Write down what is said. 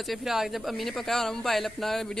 फिर आज जब अम्मी ने पकड़ा ना मोबाइल अपना वीडियो।